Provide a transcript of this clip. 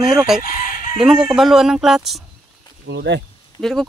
Miro kay di man ko kabaluan ng clutch. Ulod eh. Dili ko.